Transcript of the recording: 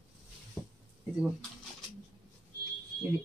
ఇదిగో ఇది.